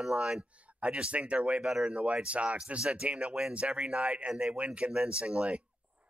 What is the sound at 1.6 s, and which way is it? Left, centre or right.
Speech, centre.